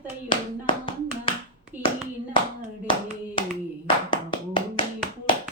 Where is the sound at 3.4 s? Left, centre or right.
Centre.